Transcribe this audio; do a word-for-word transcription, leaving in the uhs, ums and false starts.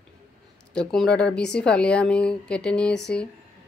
তো কুমড়াটার বিচি ফালিয়ে আমি কেটে নিয়েছি।